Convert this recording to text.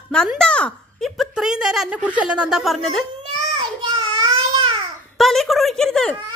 നന്ദ, ഇപ്പൊ ഇത്രയും നേരം എന്നെ കുറിച്ചല്ല നന്ദ പറഞ്ഞത്? തലയിൽ കൂടെ ഒഴിക്കരുത്.